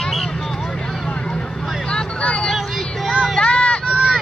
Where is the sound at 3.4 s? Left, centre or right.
Left.